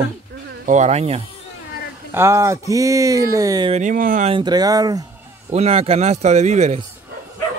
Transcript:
O araña. Aquí le venimos a entregar una canasta de víveres.